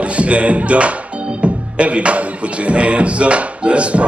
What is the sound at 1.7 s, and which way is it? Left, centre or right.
Music, right.